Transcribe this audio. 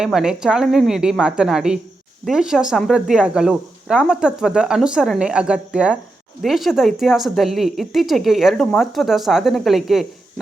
ಮನೆ ಚಾಲನೆ ನೀಡಿ ಮಾತನಾಡಿ, ದೇಶ ಸಮೃದ್ಧಿಯಾಗಲು ರಾಮತತ್ವದ ಅನುಸರಣೆ ಅಗತ್ಯ. ದೇಶದ ಇತಿಹಾಸದಲ್ಲಿ ಇತ್ತೀಚೆಗೆ ಎರಡು ಮಹತ್ವದ ಸಾಧನೆಗಳಿಗೆ.